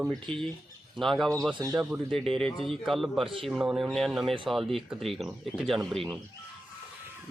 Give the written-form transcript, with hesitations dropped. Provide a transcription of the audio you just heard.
مٹھی جی، ناگا بابا سندھیاپوری دے ڈیرے چ جی کل برسی مناؤندے ہوندے آ نویں سال دی 1 تاریخ نوں، 1 جنوری نوں۔